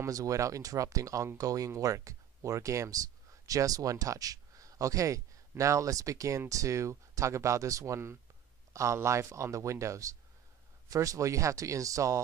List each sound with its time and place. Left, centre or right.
0.0 s speech: right